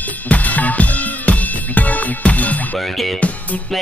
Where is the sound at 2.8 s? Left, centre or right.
Centre.